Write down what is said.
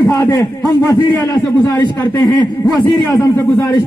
दिखा दे। हम वजीर आला से गुजारिश करते हैं, वजीर आजम से गुजारिश।